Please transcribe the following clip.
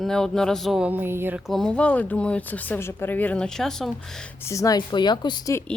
Неодноразово ми її рекламували. Думаю, це все вже перевірено часом. Всі знають по якості.